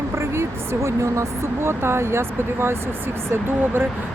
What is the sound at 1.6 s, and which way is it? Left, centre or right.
Speech, right.